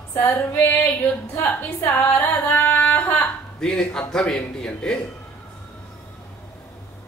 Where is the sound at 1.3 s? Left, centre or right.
Left.